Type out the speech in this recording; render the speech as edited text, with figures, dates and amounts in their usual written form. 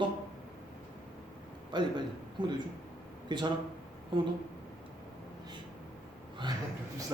더. 빨리 빨리 한 번 더 해줘. 괜찮아? 한 번 더.